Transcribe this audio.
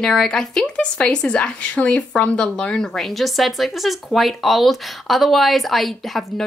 Generic. I think this face is actually from the Lone Ranger sets. Like, this is quite old. Otherwise, I have no